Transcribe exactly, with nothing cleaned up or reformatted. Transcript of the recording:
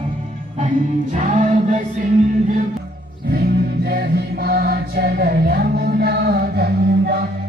Punjab Sindh Vindhya Himachal Yamuna Ganga.